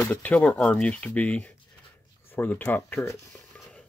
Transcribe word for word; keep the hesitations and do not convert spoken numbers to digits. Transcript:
The tiller arm used to be for the top turret.